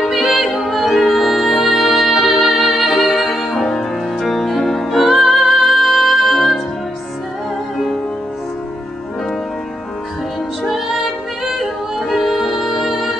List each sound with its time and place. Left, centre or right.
0.0 s music: centre
12.1 s music: centre